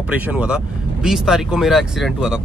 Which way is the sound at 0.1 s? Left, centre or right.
Centre.